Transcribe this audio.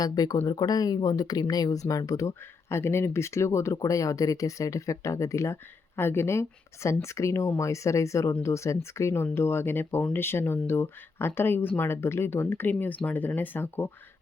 ಆಗಬೇಕು ಅಂದರೂ ಕೂಡ ಈ ಒಂದು ಕ್ರೀಮ್ನ ಯೂಸ್ ಮಾಡ್ಬೋದು. ಹಾಗೆಯೇ ನೀವು ಬಿಸಿಲಿಗೆ ಹೋದರೂ ಕೂಡ ಯಾವುದೇ ರೀತಿಯ ಸೈಡ್ ಎಫೆಕ್ಟ್ ಆಗೋದಿಲ್ಲ. ಹಾಗೆಯೇ ಸನ್ಸ್ಕ್ರೀನು, ಮಾಯ್ಶ್ಚರೈಸರ್ ಒಂದು, ಸನ್ಸ್ಕ್ರೀನ್ ಒಂದು, ಹಾಗೆಯೇ ಫೌಂಡೇಶನ್ ಒಂದು, ಆ ಥರ ಯೂಸ್ ಮಾಡೋದು ಬದಲು ಇದೊಂದು ಕ್ರೀಮ್ ಯೂಸ್ ಮಾಡಿದ್ರೇ ಸಾಕು.